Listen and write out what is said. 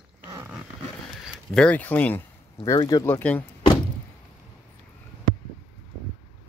Very clean, very good looking.